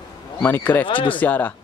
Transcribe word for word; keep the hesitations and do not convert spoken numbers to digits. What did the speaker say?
Minecraft do Ceará.